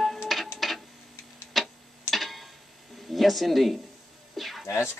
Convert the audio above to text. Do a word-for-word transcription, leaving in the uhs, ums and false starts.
Yes, indeed. That's